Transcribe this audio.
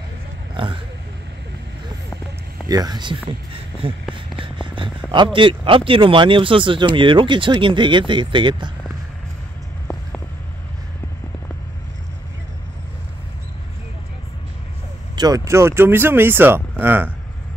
아. 야, 앞뒤로 많이 없어서 좀 이렇게 쳐긴 되겠다. 좀 있으면 있어. 어.